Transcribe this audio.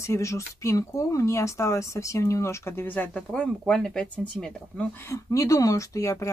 Я вяжу спинку, мне осталось совсем немножко довязать до проймы, буквально 5 сантиметров. Ну, не думаю, что я прям